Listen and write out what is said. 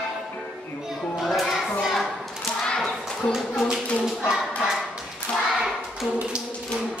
E o coração faz tum, tum, tum, pá, pá, faz tum, tum, tum.